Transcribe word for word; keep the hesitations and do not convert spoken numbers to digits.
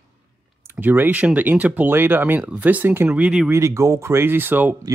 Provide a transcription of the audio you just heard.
Duration, the interpolator. I mean, this thing can really, really go crazy. So, you